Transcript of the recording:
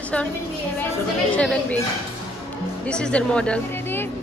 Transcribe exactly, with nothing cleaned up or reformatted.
Seven B. This is their model. Ready?